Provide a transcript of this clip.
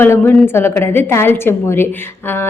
குழம்புன்னு சொல்லக்கூடாது, தாளிச்ச மோர்.